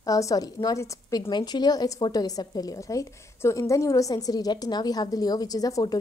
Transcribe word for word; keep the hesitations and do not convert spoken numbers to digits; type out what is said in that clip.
Uh, sorry, not its pigmentary layer, it's photoreceptor layer, right? So in the neurosensory retina, we have the layer which is a photo.